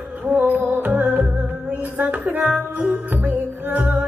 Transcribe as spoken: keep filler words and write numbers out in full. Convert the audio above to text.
โธ่เอ๋ยสักครั้งไม่เค